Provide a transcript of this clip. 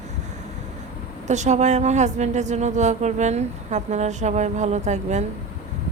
তো সবাই আমার হাজব্যান্ডের জন্য দোয়া করবেন। আপনারা সবাই ভালো থাকবেন।